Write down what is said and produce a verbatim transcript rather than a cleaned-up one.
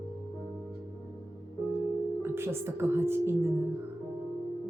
A przez to kochać innych.